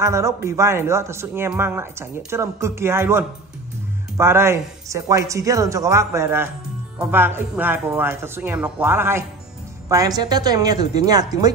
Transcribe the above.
Analog Device này nữa, thật sự anh em mang lại trải nghiệm chất âm cực kỳ hay luôn. Và đây sẽ quay chi tiết hơn cho các bác về này con vang X12 Pro này, thật sự anh em nó quá là hay. Và em sẽ test cho em nghe thử tiếng nhạc, tiếng mic.